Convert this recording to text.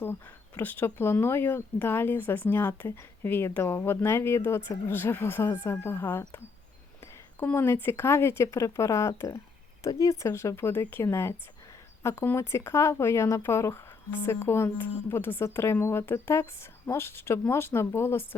Про що планую далі зазняти відео. В одне відео це вже було забагато. Кому не цікаві ті препарати, тоді це вже буде кінець. А кому цікаво, я на пару секунд буду затримувати текст, щоб можна було.